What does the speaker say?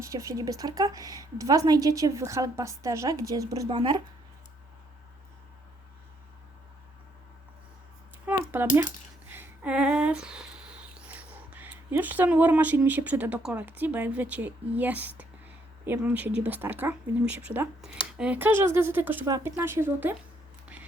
W siedzibie Starka. Dwa znajdziecie w Hulkbusterze, gdzie jest Bruce Banner. No, podobnie. Już ten War Machine mi się przyda do kolekcji, bo jak wiecie, jest. Ja mam siedzibę Starka, więc mi się przyda. Każda z gazetek kosztowała 15 zł.